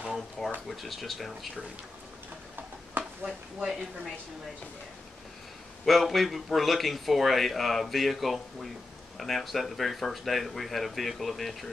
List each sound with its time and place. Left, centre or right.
0.0 s a sound: centre
0.7 s a man's voice: centre
3.0 s speech: centre
5.9 s a man's voice: centre